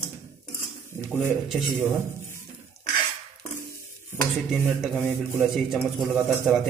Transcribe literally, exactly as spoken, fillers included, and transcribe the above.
बिल्कुल अच्छे से जो है दो से तीन मिनट तक हमें बिल्कुल ऐसे ही चम्मच को लगातार चलाते।